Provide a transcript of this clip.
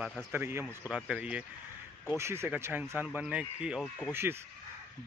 हंसते रहिए, मुस्कुराते रहिए। कोशिश एक अच्छा इंसान बनने की और कोशिश।